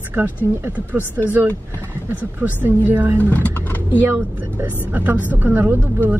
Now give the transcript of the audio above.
С карты, это просто, Зой, это просто нереально. И я вот, а там столько народу было.